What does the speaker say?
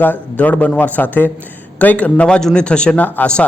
દ્રઢ બનવા સાથે કંઈક નવા જૂની થશેના આસાર.